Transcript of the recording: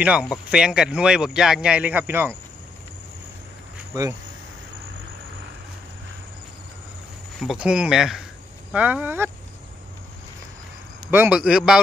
พี่น้อง บักแฟงกับหน่วยบักอย่างใหญ่เลยครับพี่น้อง เบิ่ง บักฮุ่งแหม ป๊าด เบิ่งบักอึบ่าว